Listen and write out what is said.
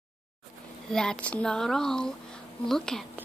That's not all. Look at